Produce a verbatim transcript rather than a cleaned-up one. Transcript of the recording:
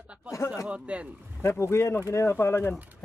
Takot sa hotel. Eh, pugi yan, no? Sino yung pangalan yan?